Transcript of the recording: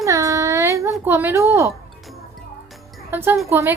ไหนส้มกลัวไหมลูก น้ำส้มกลัวไหม